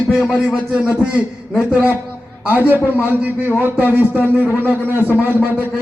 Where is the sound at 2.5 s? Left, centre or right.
Right.